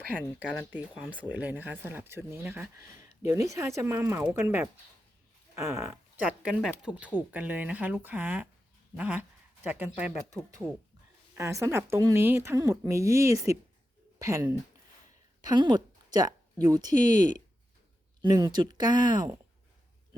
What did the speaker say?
แผ่นการันตีความสวยเลยนะคะสำหรับชุดนี้นะคะ เดี๋ยวนิชาจะมาเหมากันแบบ จัดกันแบบถูกๆกันเลยนะคะ ลูกค้านะคะ จัดกันไปแบบถูกๆสำหรับตรงนี้ทั้งหมดมี 20 แผ่น ทั้งหมดจะอยู่ที่ 1.9